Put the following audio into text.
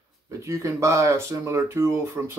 But you can buy a similar tool from